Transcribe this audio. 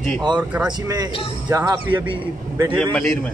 और कराची में जहाँ आप अभी बैठे हुए मलीर में।